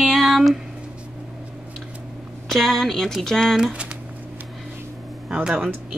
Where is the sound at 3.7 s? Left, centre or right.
Right.